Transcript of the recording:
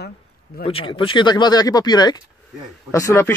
Počkej, počkej, tak máte nějaký papírek? Já si napíšu.